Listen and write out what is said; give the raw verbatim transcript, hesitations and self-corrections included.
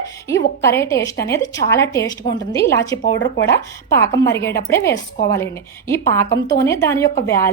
ఈ ఒక్కరే టేస్ట్ అనేది చాలా టేస్ట్గా ఉంటుంది. ఇలాచీ పౌడర్ కూడా పాకం మరిగేటప్పుడే వేసుకోవాలండి. ఈ పాకంతోనే దాని యొక్క వాల్యూ.